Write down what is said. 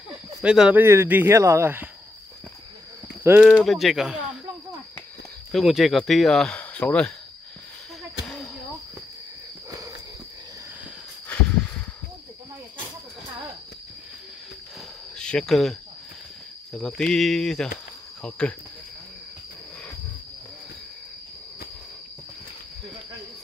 Bây giờ đi hết rồi. Ừ, bên chơi cả. Bây giờ chơi cả tí số đây. Sẽ cơ cho nó tí cho khó cơ.